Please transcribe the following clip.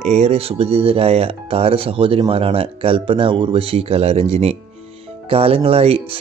ഏറെ സുപരിചിതരായ താരസഹോദരിമാരാണ് കൽപ്പന, ഉർവശി, കലാരഞ്ജിനി. കാലങ്ങളായി.